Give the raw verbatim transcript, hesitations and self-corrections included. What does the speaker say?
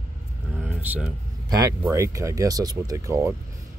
All right, so pack brake, I guess that's what they call it.